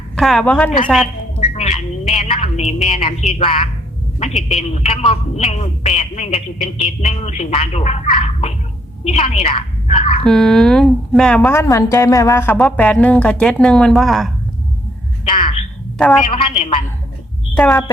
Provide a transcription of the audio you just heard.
ค่ะบ่ทันได้ชัด อันแม่น้ำนี่แม่น้ำคิดว่า มันสิเป็นคันบ่181ก็สิเป็น71สินะลูกนี่เท่านี้ล่ะ อืมแม่บ่ทันมั่นใจแม่ว่าค่ะบ่81กับ71มันบ่ค่ะ จ้า แต่ว่า แม่ว่าท่านไหนมัน แต่ว่า